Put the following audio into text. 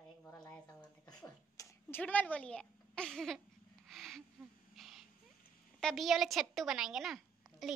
एक बोरा लाया सामान देखो। झूठ मत बोलिए। तभी ये वाला छत्तू बनाएंगे ना।